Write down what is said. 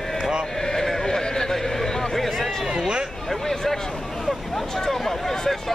Huh? Hey, man, we in sectional. For what? Hey, we in sectional. Fuck you. What you talking about? We in sectional.